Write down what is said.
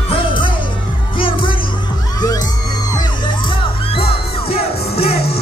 Hey, hey, get ready. Yeah. Let's go. 1, 2, 3.